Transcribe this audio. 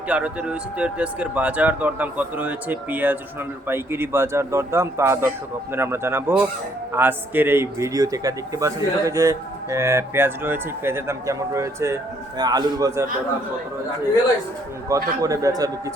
আড়তে রয়েছে। তো এর আজকের বাজার দরদাম কত রয়েছে, পেঁয়াজ রসুন আলুর পাইকারি বাজার দরদাম, তা দর্শক আপনারা আমরা জানাবো আজকের এই ভিডিও থেকে। দেখতে পাচ্ছেন দর্শক, এই যে পেঁয়াজ রয়েছে, পেঁয়াজের দাম কেমন রয়েছে, আলুর বাজার দরদাম কত রয়েছে, কত করে বেচা বিক্রি।